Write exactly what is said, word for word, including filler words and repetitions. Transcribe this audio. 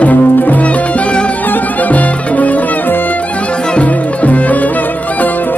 (no speech)